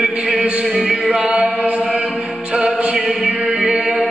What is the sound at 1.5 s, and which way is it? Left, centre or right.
Chant, right.